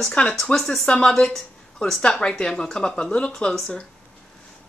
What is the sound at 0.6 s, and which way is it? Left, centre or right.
A woman's voice, centre.